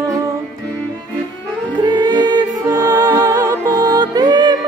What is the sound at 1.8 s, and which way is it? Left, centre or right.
Music, right.